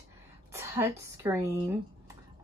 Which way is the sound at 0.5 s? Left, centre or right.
Centre.